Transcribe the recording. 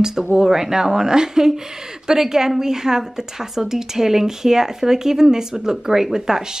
Into the wall right now, aren't I? But again, we have the tassel detailing here. I feel like even this would look great with that shirt.